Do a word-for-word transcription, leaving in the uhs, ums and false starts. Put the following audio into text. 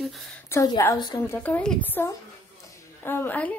Told you I was gonna decorate it, so um, I didn't.